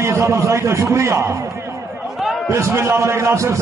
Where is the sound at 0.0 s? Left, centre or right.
Right.